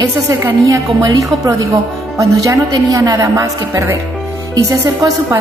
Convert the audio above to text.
Esa cercanía como el hijo pródigo cuando ya no tenía nada más que perder. Y se acercó a su padre.